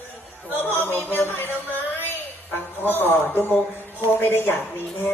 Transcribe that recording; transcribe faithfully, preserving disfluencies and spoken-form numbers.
แล้วพ่อมีเมียใหม่ทำไม ฟังพ่อก่อนตุ้มมงพ่อไม่ได้อยากมีแม่